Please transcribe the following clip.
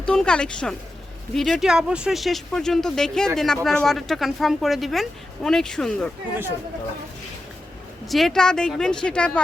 নতুন কালেকশন। ভিডিওটি অবশ্যই শেষ পর্যন্ত দেখে দেন আপনার অর্ডারটা কনফার্ম করে দিবেন। অনেক সুন্দর, খুবই সুন্দর। যেটা দেখবেন সেটা।